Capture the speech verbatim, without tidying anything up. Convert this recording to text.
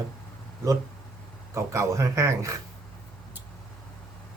รถ เก่าๆห้างๆ